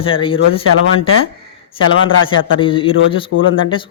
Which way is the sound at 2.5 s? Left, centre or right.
Centre.